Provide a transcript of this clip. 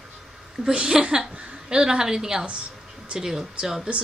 But yeah, I really don't have anything else to do, so this